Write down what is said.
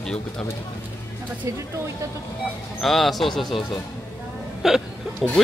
よく食べてた。なんかチェジュ島行った時。ああ、そうそうそうそう。覚え